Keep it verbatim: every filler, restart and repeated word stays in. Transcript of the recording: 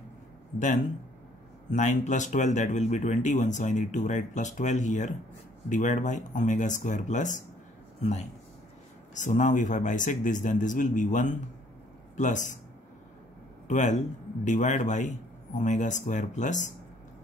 Then nine plus twelve, that will be twenty-one. So I need to write plus twelve here, divide by omega square plus nine. So now if I bisect this, then this will be one plus twelve divided by omega square plus.